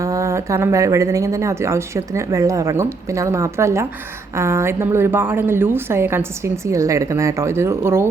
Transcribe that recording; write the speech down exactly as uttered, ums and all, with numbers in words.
കാരണം വഴുതനങ്ങ തന്നെ അത് ആവശ്യത്തിന് വെള്ളം ഇറങ്ങും. പിന്നെ അത് മാത്രമല്ല, ഇത് നമ്മൾ ഒരുപാടങ്ങ് ലൂസായ കൺസിസ്റ്റൻസിയല്ല എടുക്കുന്നത് കേട്ടോ. ഇത് റോ.